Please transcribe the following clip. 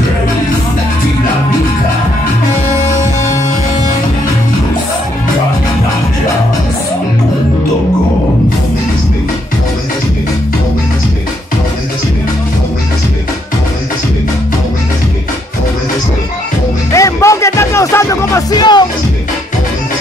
Dembow que está causando conmoción.